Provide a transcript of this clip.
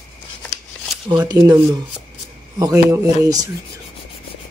O, tingnan mo. Okay yung eraser niya.